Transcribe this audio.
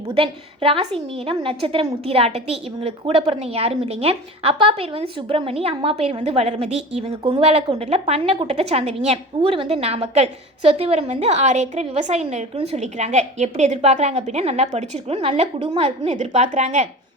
புதன், ராசி மீனம், நட்சத்திரம் உத்திராட்டத்தி. இவங்களுக்கு கூட பிறந்த யாரும் இல்லைங்க. அப்பா பேர் வந்து சுப்பிரமணி, அம்மா பேர் வந்து வளர்மதி. இவங்க கொங்குவேலக்கவுண்டரில் பண்ண கூட்டத்தை சார்ந்தவங்க. ஊர் வந்து நாமக்கல். சொத்து விவரம் வந்து 6 ஏக்கர் விவசாயம் இருக்குன்னு சொல்லிக்கிறாங்க. எப்படி எதிர்பார்க்குறாங்க அப்படின்னா நல்லா படிச்சிருக்கணும், நல்ல குடும்பமாக இருக்கணும்னு எதிர்பார்க்குறாங்க.